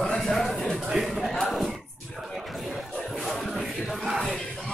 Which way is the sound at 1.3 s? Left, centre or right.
Centre.